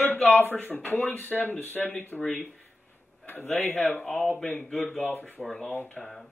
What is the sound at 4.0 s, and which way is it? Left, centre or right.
Speech, centre.